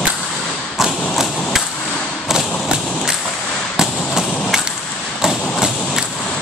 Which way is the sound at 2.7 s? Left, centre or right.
Centre.